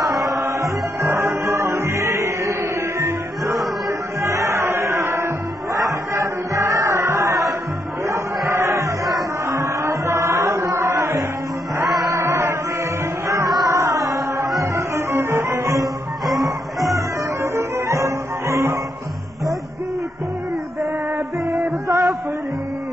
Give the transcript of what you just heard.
دقيت الباب بظفري.